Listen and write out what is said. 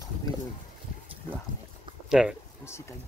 Trouvé le hameau. Ah ouais. Le site.